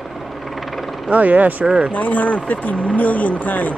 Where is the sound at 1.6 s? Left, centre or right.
Right.